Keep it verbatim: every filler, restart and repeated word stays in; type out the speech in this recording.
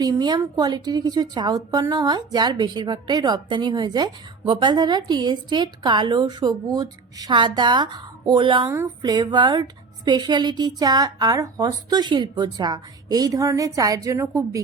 Premium কোয়ালিটির কিছু চা উৎপন্ন হয়, যার বেশিরভাগটাই রপ্তানি হয়ে যায়। গোপালধারা টি এস্টেট কালো, সবুজ, সাদা, ওলং ফ্লেভার্ড স্পেশালিটি চা আর হস্তশিল্প চা, এই ধরনের চায়ের জন্য খুব।